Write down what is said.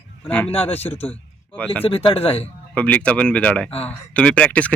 पण आम्ही नादा शिरतोय. पब्लिकचं भिताडच आहे. पब्लिकचा पण बिदाड आहे. हा. तुम्ही प्रॅक्टिस.